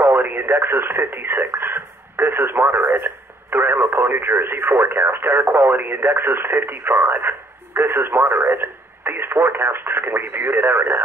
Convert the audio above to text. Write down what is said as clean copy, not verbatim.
Quality index is 56. This is moderate. The Ramapo, New Jersey forecast air quality index is 55. This is moderate. These forecasts can be viewed at AirNow.